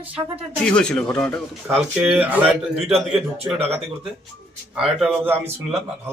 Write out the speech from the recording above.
কি হয়েছিল ঘটনাটা? কালকে 2:30 2টার দিকে ঢুকছিল ডাকাতি করতে। 2:30 অবধি আমি শুনলাম।